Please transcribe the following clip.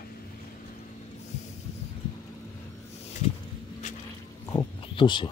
Kok putus ya?